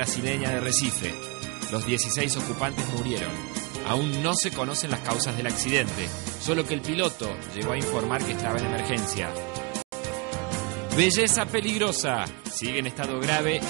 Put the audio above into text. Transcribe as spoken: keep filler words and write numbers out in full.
Brasileña de Recife. Los dieciséis ocupantes murieron. Aún no se conocen las causas del accidente, solo que el piloto llegó a informar que estaba en emergencia. Belleza peligrosa. Sigue en estado grave.